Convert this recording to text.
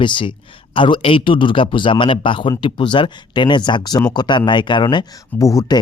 বেছি। আৰু এইটো দুৰ্গা পূজা মানে বাসন্তী পূজাৰ তেনে জাকজমকতা নাই কাৰণে বহুতে।